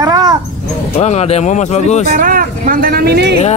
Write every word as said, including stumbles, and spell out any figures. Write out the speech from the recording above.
Perak. Wah, nggak ada yang mau Mas Bagus. Perak, mantenan mini. Ya.